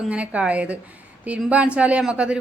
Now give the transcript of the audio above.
ഇങ്ങനെയൊക്കെ ആയത്. തിരുമ്പാണെച്ചാൽ നമുക്കതൊരു.